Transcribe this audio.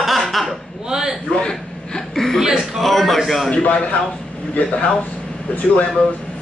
What? You want He has cars. Oh my god. If you buy the house, you get the house, the 2 Lambos,